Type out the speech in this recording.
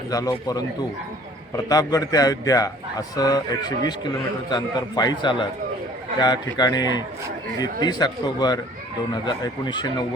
झालो, परंतु प्रतापगड ते अयोध्या असं 120 किलोमीटरचं अंतर पायी चालत त्या ठिकाणी जी 30 ऑक्टोबर 1990.